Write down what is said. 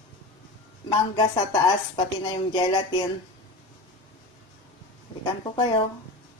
Mangga sa taas, pati na yung gelatin. Balikan ko kayo.